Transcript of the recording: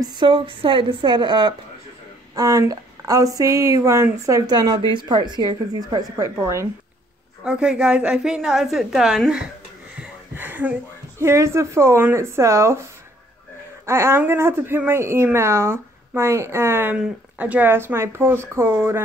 So excited to set it up, and I'll see you once I've done all these parts here because these parts are quite boring. Okay guys, I think that is it done. Here's the phone itself. I am going to have to put my email, my address, my postcode.